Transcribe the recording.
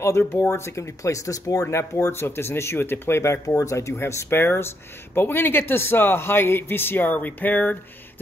Other boards that can replace this board and that board, so if there's an issue with the playback boards, I do have spares. But we're going to get this Hi8 VCR repaired.